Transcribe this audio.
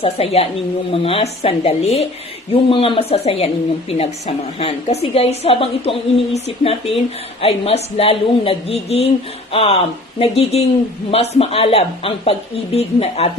Masasaya ninyong mga sandali, yung mga masasaya ninyong pinagsamahan. Kasi guys, habang ito ang iniisip natin, ay mas lalong nagiging mas maalab ang pag-ibig na ating